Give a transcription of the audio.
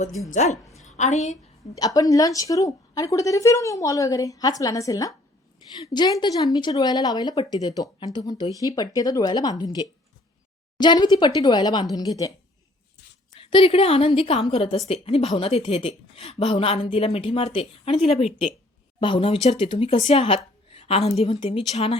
घेऊन जाल आणि आपण लंच करू आणि कुठेतरी फिरून येऊ, मॉल वगैरे. हाच प्लॅन असेल ना? जयंत जान्हवीच्या डोळ्याला लावायला पट्टी देतो आणि तो म्हणतो, ही पट्टी आता डोळ्याला बांधून घे. जान्हवी ती पट्टी डोळ्याला बांधून घेते. तर इकडे आनंदी काम करत असते आणि भावना तेथे येते. भावना आनंदीला मिठी मारते आणि तिला भेटते. भावना विचारते, तुम्ही कसे आहात? आनंदी म्हणते, मी छान आहे.